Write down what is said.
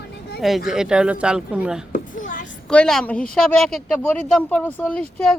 এই যে এটা হলো চাল কুমড়া। কইলাম হিসাবে এক একটা বড়ির দাম পড়বো 40 টাকা।